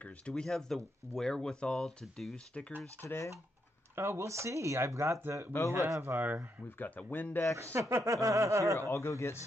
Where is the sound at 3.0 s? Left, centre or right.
Left.